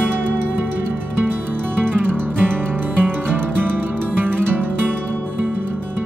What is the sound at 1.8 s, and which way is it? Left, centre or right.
Music, right.